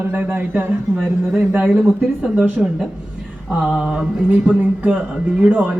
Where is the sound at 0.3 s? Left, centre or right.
Right.